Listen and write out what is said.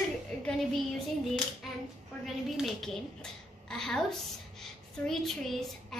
We're going to be using these, and we're going to be making a house, 3 trees,